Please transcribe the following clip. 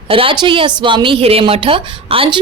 Rajaiah Swami Hiremath.